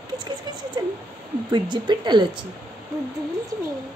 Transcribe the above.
కిచ్ కిచ్ కిచ్ కిచ్ అని బుజ్జి పిట్టలు వచ్చి. బుద్ధి.